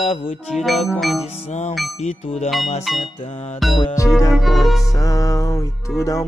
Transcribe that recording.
Vou te dar condição e tu dá uma sentada. Vou te dar condição e tu dá uma.